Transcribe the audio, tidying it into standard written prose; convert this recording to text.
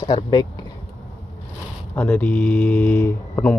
Airbag ada di penumpang.